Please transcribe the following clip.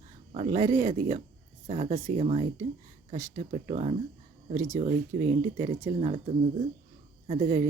വളരെയധികം സാഹസികമായിട്ട് കഷ്ടപ്പെട്ടുമാണ് അവർ ജോയിക്ക് വേണ്ടി തെരച്ചിൽ നടത്തുന്നത്. അത് കഴിഞ്ഞ്.